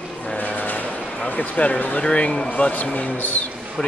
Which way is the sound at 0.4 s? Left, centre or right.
Left.